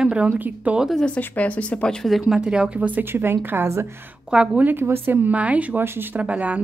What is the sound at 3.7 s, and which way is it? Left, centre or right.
Speech, right.